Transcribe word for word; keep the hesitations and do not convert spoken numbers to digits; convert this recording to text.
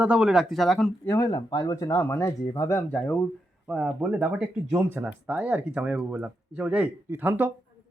দাদা বলে রাখতিস, আর এখন এ হইলাম। পায়েল বলছে না মানে যেভাবে আমি জামাইবাবু আহ, বললে ব্যাপারটা একটু জমছে না, তাই আর কি জামাইবাবু বললাম। ঈশা বলছে এই তুই থাম তো।